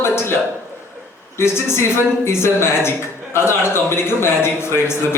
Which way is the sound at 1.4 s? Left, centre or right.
Left.